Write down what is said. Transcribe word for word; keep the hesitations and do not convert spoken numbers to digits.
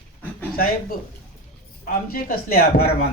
साहेब, आमचे कसले आभार मान.